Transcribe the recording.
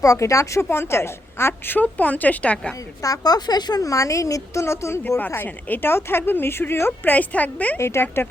Pocket 850, 850 টাকা। তাকওয়া fashion মানেই নিত্য নতুন বোরখা। এটাও থাকবে মিশরীয়, প্রাইস থাকবে। এটা একটা।